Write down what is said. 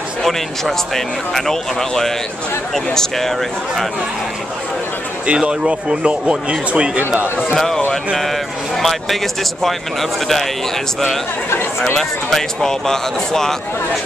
Uninteresting and ultimately unscary. And Eli Roth will not want you tweeting that. No, and my biggest disappointment of the day is that I left the baseball bat at the flat.